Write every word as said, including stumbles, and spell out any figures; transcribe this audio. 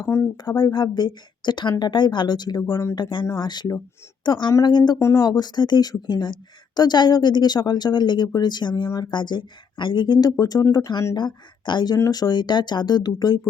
তখন সবাই ভাববে যে ঠান্ডাটাই ভালো ছিল, গরমটা কেন আসলো। তো আমরা কিন্তু কোনো অবস্থাতেই সুখী নয়। তো যাই হোক, এদিকে সকাল সকাল লেগে পড়েছি আমি আমার কাজে। আজকে কিন্তু প্রচণ্ড ঠান্ডা, তাই জন্য সোয়েটার চাদর দুটোই।